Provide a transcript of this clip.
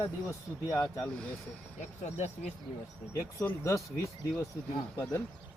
દિવસ સુધી આ ચાલુ રહેશે? 110-20 દિવસ સુધી. 110-20 દિવસ સુધી ઉત્પાદન.